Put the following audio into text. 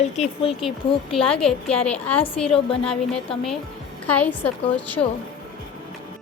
હલકી ફુલકી ભૂખ લાગે ત્યારે આ શીરો બનાવીને તમે ખાઈ શકો છો.